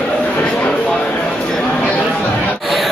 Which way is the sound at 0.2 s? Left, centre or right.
Left.